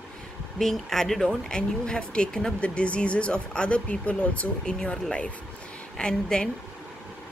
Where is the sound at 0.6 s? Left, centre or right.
Centre.